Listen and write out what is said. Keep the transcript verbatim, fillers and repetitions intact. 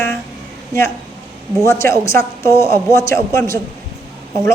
Nya buhat siya og sakto, o buhat siya og kuan, bisag wala.